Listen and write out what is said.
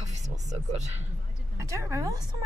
Coffee smells so good. I don't remember last time.